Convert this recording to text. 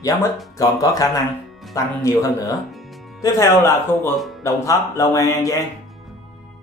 Giá mít còn có khả năng tăng nhiều hơn nữa. Tiếp theo là khu vực Đồng Tháp, Long An, An Giang.